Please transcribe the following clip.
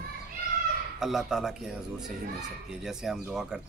अल्लाह ताला के हजूर से ही मिल सकती है। जैसे हम दुआ करते।